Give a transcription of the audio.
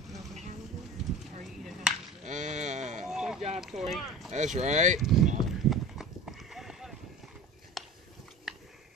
Good job, Tori. That's right.